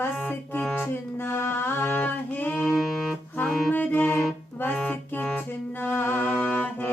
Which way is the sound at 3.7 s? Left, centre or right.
Left.